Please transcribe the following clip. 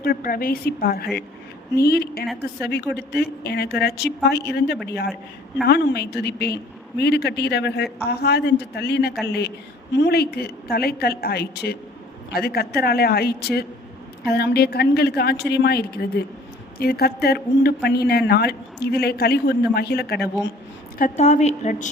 பிரவேசிப்பார்கள். நீர் எனக்கு செவி கொடுத்து எனக்கு இரட்சிப்பாய் இருந்தபடியால் நான் உம்மை துதிப்பேன். வீடு கட்டுகிறவர்கள் ஆகாதென்று தள்ளின கல்லே மூலைக்கு தலைக்கல் ஆயிற்று. அது கர்த்தராலே ஆயிற்று. அது நம்முடைய கண்களுக்கு ஆச்சரியமாய் இருக்கிறது. இது கர்த்தர் உண்டு பண்ணின நாள், இதிலே களிகூர்ந்து மகிழ கடவோம். கர்த்தாவே.